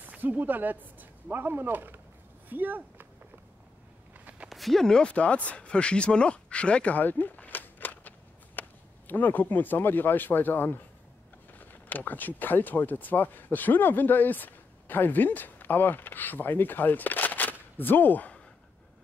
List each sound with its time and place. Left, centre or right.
0.0 s speech: right
4.5 s speech: centre; by 18.3 s left